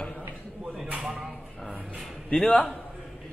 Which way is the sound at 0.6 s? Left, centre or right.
Centre.